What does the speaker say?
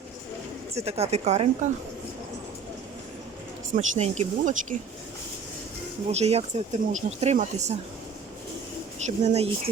Це така пекаренка. Смачненькі булочки. Боже, як це можна втриматися, щоб не наїсти.